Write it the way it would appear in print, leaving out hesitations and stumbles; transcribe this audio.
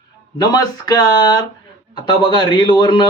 नमस्कार. आता बघा, रीलवरनं.